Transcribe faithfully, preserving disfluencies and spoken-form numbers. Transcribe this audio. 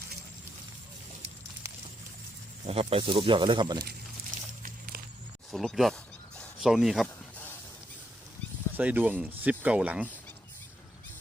นะครับไปสรุปยอดกันเลยครับอันนี้ สรุปยอด เสานี้ครับ ใส่ดวงสิบเก้าหลัง